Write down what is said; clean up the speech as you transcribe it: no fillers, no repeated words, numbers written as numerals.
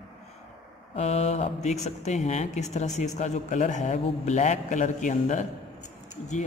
आप देख सकते हैं किस तरह से इसका जो कलर है वो ब्लैक कलर के अंदर ये।